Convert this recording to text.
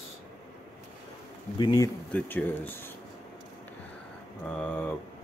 Beneath the chairs.